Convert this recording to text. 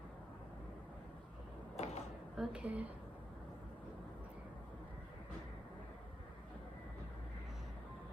Okay.